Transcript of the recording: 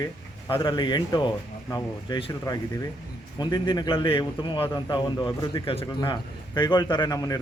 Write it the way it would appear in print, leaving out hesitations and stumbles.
ಅದರಲ್ಲಿ 8 ನಾವು ಜಯಶೀಲರಾಗಿದ್ದೀವಿ. ಮುಂದಿನ ದಿನಗಳಲ್ಲಿ ಉತ್ತಮವಾದಂಥ ಒಂದು ಅಭಿವೃದ್ಧಿ ಕೆಲಸಗಳನ್ನ ಕೈಗೊಳ್ತಾರೆ ನಮ್ಮ.